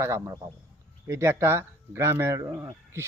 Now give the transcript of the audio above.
টাকা আমরা পাবো। এটা একটা গ্রামের।